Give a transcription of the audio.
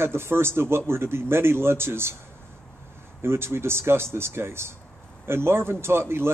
Had the first of what were to be many lunches in which we discussed this case. And Marvin taught me.